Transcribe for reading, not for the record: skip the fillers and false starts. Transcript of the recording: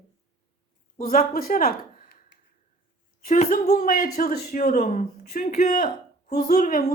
Uzaklaşarak çözüm bulmaya çalışıyorum. Çünkü huzur ve